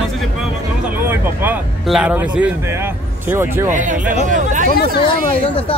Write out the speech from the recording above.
No sé si puedo mandar un saludo a mi papá. Claro que sí. Chivo, chivo. ¿Cómo se llama y dónde está?